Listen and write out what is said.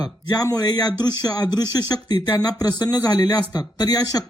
ज्यामुळे या दृश्य अदृश्य शक्ती त्यांना प्रसन्न झालेल्या असतात. तर या शक्ती